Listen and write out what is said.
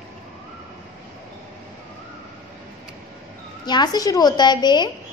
यहाँ से शुरू होता है बे।